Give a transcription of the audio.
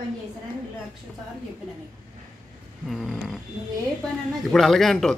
పని చేశానని 1,00,000 సార్లు చెప్పినా నీకు. నువ్వే పని అన్నా ఇప్పుడు అలాగే అంటావు.